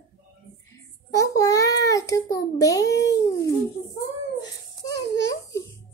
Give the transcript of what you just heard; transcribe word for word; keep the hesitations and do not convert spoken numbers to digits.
Olá, tudo bem? Tudo bom? Uhum.